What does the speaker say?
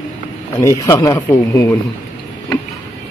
อันนี้เข้าหน้า full moon.